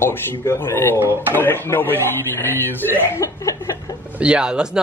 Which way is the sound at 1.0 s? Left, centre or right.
Right.